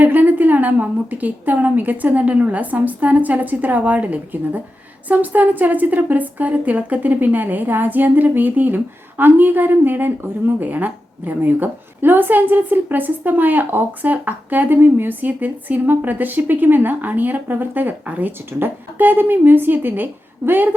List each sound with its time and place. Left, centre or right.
0.0 s a woman's voice: right